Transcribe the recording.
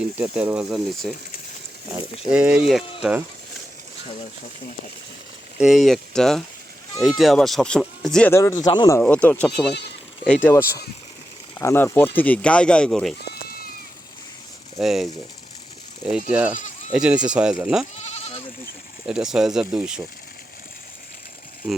তিনটা 13,000 নিচে। আর এই একটা, এই একটা, এইটা আবার সবসময় জিয়া দেখো, এটা জানো না, ও তো সবসময় এইটা আবার আনার পর থেকেই গায়ে গায়ে করে। এই যে এইটা, এইটা নিচে 6,000 না? এটা 6,200।